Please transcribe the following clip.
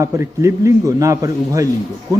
পারে ক্লীবলিঙ্গ, না পারে উভয় লিঙ্গ।